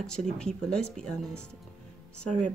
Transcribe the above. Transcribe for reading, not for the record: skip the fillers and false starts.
Actually, people, let's be honest. Sorry.